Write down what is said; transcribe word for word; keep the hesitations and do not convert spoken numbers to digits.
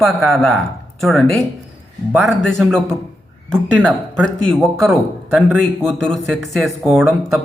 కాదా? చూడండి, భారతదేశంలో పు- పుట్టిన ప్రతి ఒక్కరూ తండ్రి కూతురు సెక్స్ చేసుకోవడం తప్పు.